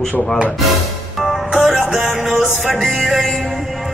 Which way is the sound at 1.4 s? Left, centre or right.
Right.